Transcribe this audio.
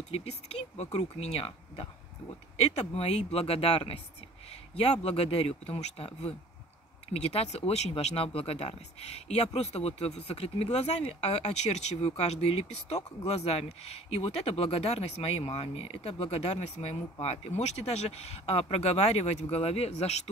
Лепестки вокруг меня, да, вот, это мои благодарности. Я благодарю, потому что в медитации очень важна благодарность. И я просто вот с закрытыми глазами очерчиваю каждый лепесток глазами. И вот это благодарность моей маме, это благодарность моему папе. Можете даже проговаривать в голове, за что.